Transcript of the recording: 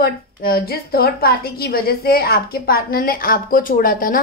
जिस third party की वजह से आपके पार्टनर ने आपको छोड़ा था ना।